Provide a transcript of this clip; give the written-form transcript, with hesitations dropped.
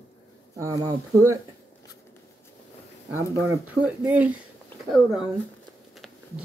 I'm going to put this coat on.